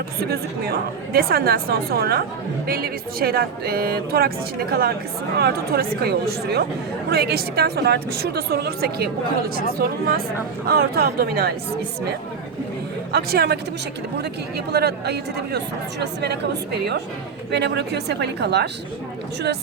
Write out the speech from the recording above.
Arkusu gözükmüyor. Descendens'tan sonra belli bir şeyden toraks içinde kalan kısmı aorta thoracica'yı oluşturuyor. Buraya geçtikten sonra artık şurada sorulursa ki bu kural için sorulmaz. Aorta abdominalis ismi. Akciğer maketi bu şekilde. Buradaki yapılara ayırt edebiliyorsunuz. Şurası vena cava superior, vena brachiocephalicalar. Şurası.